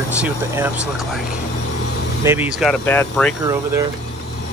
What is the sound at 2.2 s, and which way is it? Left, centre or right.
Speech, centre.